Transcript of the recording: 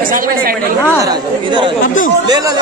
इधर आ जाओ, इधर आ जाओ। ले लो।